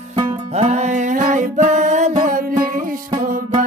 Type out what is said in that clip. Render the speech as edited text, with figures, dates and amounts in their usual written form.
های های بلا.